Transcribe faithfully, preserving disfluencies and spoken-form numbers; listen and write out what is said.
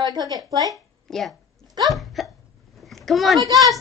I click it. Play. Yeah. Go. Come on. Oh my gosh.